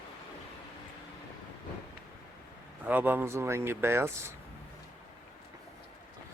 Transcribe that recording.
Arabamızın rengi beyaz.